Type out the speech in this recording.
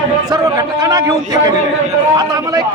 सर्व घटकांना घेऊन ते केलेलं आहे. आता आम्हाला एक.